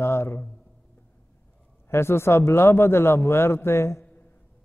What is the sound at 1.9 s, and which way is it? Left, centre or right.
Mantra, left.